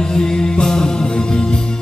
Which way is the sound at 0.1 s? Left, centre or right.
Left.